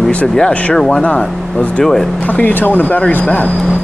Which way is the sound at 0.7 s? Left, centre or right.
Centre.